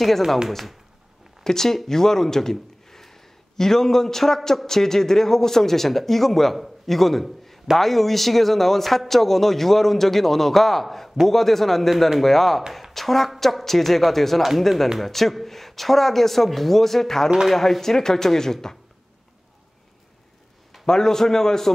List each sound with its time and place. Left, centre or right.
0.5 s a man's voice: centre
1.4 s a man's voice: centre
20.8 s speech: centre